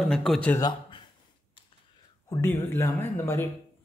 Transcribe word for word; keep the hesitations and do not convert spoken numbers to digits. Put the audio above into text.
Neck வச்சது தான். Hoodie இல்லாமல் இந்த மாதிரி.